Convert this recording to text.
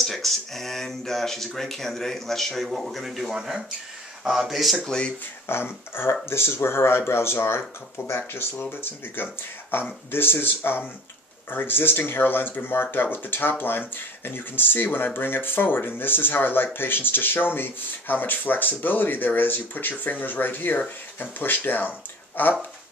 And she's a great candidate, and let's show you what we're going to do on her. Basically, this is where her eyebrows are. Pull back just a little bit, Cynthia. Good. This is her existing hairline's been marked out with the top line, and you can see when I bring it forward, and this is how I like patients to show me how much flexibility there is. You put your fingers right here and push down. Up,